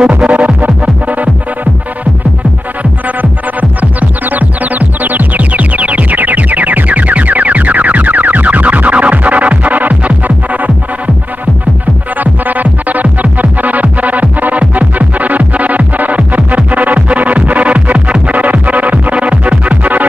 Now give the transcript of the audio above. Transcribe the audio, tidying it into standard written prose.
(no speech)